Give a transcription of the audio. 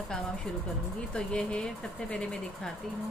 काम शुरू करूँगी। तो ये है, सबसे पहले मैं दिखाती हूँ।